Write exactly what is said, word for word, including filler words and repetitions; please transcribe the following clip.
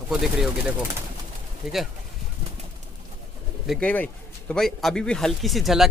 आपको दिख रही होगी, देखो, ठीक है, दिख गई भाई। तो भाई अभी भी हल्की सी झलक।